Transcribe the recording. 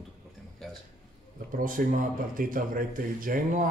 Portiamo a casa. La prossima partita avrete il Genoa.